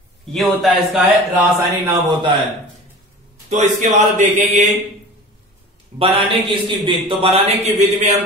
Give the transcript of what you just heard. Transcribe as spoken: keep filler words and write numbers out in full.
ये होता है इसका है रासायनिक नाम होता है। तो इसके बाद देखेंगे बनाने की इसकी विधि। तो बनाने की विधि में हम।